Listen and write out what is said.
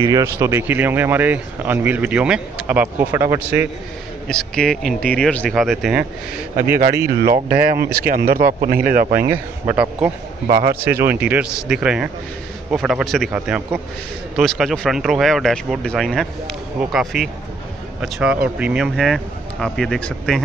Interiors तो देख ही लिए होंगे हमारे अनवील वीडियो में। अब आपको फटाफट से इसके इंटीरियर्स दिखा देते हैं। अब ये गाड़ी लॉक्ड है, हम इसके अंदर तो आपको नहीं ले जा पाएंगे, बट आपको बाहर से जो इंटीरियर्स दिख रहे हैं वो फटाफट से दिखाते हैं आपको। तो इसका जो फ्रंट रो है और डैशबोर्ड डिज़ाइन है वो काफ़ी अच्छा और प्रीमियम है, आप ये देख सकते हैं।